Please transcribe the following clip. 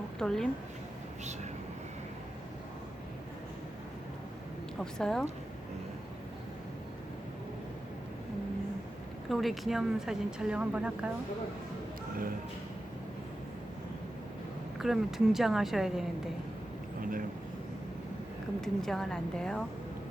목 떨림? 없어요. 없어요? 네. 그럼 우리 기념사진 촬영 한번 할까요? 네. 그러면 등장하셔야 되는데. 안 해요. 그럼 등장은 안 돼요?